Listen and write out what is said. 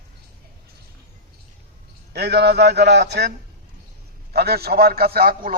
এই জানাজায় যারা আছেন তাদের সবার কাছে আকুল।